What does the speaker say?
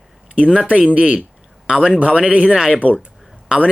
ഇന്നത്തെ ഇന്ത്യയിൽ അവൻ ഭവനരഹിതനായപ്പോൾ അവന്